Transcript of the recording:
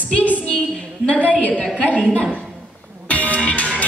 С песней «На горе-то калина».